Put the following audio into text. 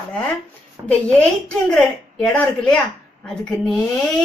இந்த 8ங்கிற இடம் இருக்கு இல்லையா, அதுக்கு.